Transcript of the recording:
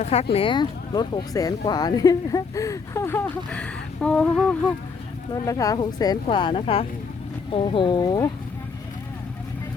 คักแหน่รถ600,000กว่านี่ โอ้ ลดราคา600,000กว่านะคะ โอ้โห